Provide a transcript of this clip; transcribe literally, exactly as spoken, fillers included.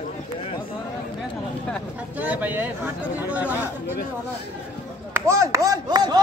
ওই ওই ওই।